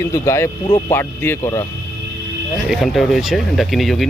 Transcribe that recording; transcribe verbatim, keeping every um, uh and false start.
কিন্তু গায়ে পুরো পাট দিয়ে করা। এখানটাও রয়েছে ডাকিনী যোগিনী।